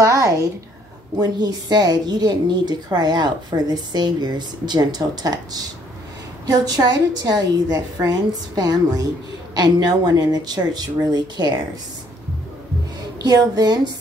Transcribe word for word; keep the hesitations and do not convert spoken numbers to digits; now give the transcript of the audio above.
Lied when he said you didn't need to cry out for the Savior's gentle touch. He'll try to tell you that friends, family, and no one in the church really cares. He'll then